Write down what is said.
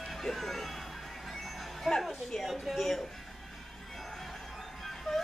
Good boy. Have a shell to go.